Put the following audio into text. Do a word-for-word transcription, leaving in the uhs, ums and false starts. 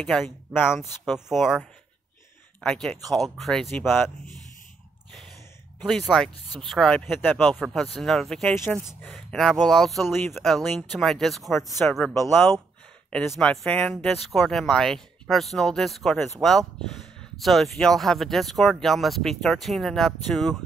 I gotta bounce before I get called crazy, but please like, subscribe, hit that bell for posted notifications, and I will also leave a link to my Discord server below. It is my fan Discord and my personal Discord as well. So if y'all have a Discord, y'all must be thirteen and up to.